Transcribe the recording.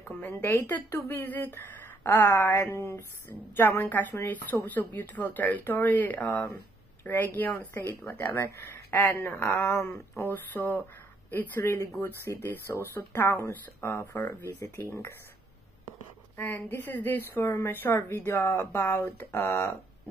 Recommended to visit, and Jammu and Kashmir is so beautiful territory, region, state, whatever, and also it's really good cities, also towns for visiting. And this is this for my short video about.